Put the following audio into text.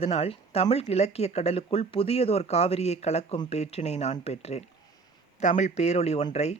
அதனால் தமிழ் இலக்கியக் கடலுக்குள் புதியதோர் காவிரியைக் கலக்கும் பேற்றினை நான் பெற்றேன். தமிழ் பேரொளி ஒன்றை.